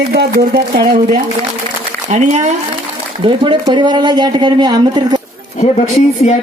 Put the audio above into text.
एकदा जोरदार टाळ्या होऊ द्या. आणि या डोईफोडे परिवाराला या ठिकाणी मी आमंत्रित हे बक्षीस या.